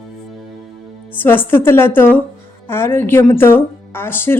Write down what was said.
స్వస్థతలతో, ఆరోగ్యంతో.